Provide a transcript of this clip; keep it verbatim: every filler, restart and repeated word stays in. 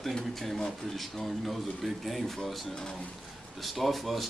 I think we came out pretty strong. You know, it was a big game for us, and um, the start for us.